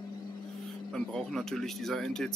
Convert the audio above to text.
Dann braucht natürlich dieser NTC